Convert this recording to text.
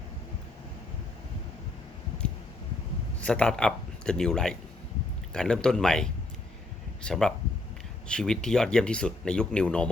Start Up the New Life การเริ่มต้นใหม่ สำหรับ ชีวิตที่ยอดเยี่ยมที่สุดในยุค New Normal.